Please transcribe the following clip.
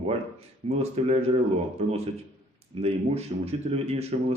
Милостивляє джерело, приносить неімущому учителю іншому.